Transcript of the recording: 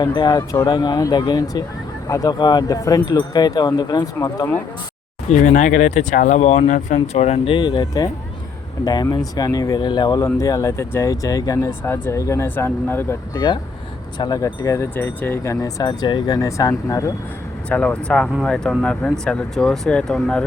అంటే అది చూడంగానే దగ్గర నుంచి అదొక డిఫరెంట్ లుక్ అయితే ఉంది ఫ్రెండ్స్ మొత్తము. ఈ వినాయకుడు అయితే చాలా బాగున్నాడు ఫ్రెండ్స్ చూడండి. ఇదైతే డైమండ్స్ కానీ వేరే లెవెల్ ఉంది. అలా అయితే జై జై గణేశ జై గణేశ అంటున్నారు గట్టిగా, చాలా గట్టిగా అయితే జై జై గణేశ జై గణేశ అంటున్నారు. చాలా ఉత్సాహంగా అయితే ఉన్నారు ఫ్రెండ్స్, చాలా జోష్గా అయితే ఉన్నారు.